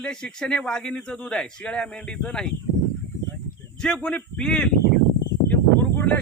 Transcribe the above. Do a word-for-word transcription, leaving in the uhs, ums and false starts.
शिक्षण हे वाघिणीचं दूध आहे, शेळ्या मेंढीचं नाही. जे कोणी पिल ते गुरगुरल्या.